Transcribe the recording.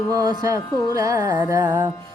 ఓ సఖులారా.